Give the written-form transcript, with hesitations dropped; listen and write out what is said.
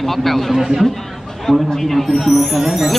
Hotel. Boleh nanti mampir sebelah sana. Ini.